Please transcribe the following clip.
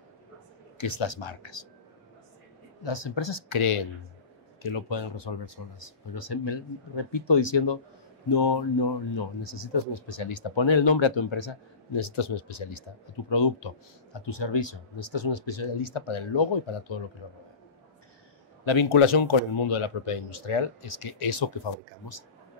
que es las marcas. Las empresas creen que lo pueden resolver solas, pero me repito diciendo, no, no, no, necesitas un especialista. Poner el nombre a tu empresa, necesitas un especialista. A tu producto, a tu servicio, necesitas un especialista para el logo y para todo lo que lo rodea. La vinculación con el mundo de la propiedad industrial es que eso que fabricamos